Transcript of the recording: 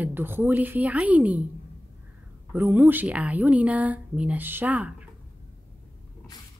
الدخول في عيني. رموش أعيننا من الشعر.